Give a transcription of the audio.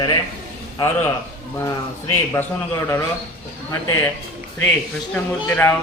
ಅವರು ಶ್ರೀ ಬಸವನಗೌಡರು ಮತ್ತು ಶ್ರೀ ಕೃಷ್ಣಮೂರ್ತಿರಾವ್.